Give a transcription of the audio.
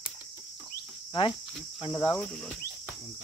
काय? पंडा दाऊ तू।